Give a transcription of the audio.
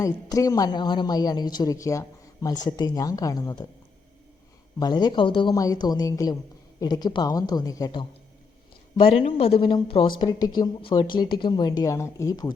ഇത്രയും മനോഹരമായി അണിയിച്ചൊരുക്കിയ മത്സ്യത്തെ ഞാൻ കാണുന്നത്. വളരെ കൗതുകമായി തോന്നിയെങ്കിലും ഇടയ്ക്ക് പാവം തോന്നി കേട്ടോ. വരനും വധുവിനും പ്രോസ്പെരിറ്റിക്കും ഫെർട്ടിലിറ്റിക്കും വേണ്ടിയാണ് ഈ പൂജ.